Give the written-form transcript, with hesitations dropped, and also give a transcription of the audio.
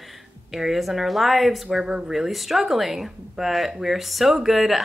Areas in our lives where we're really struggling, but we're so good at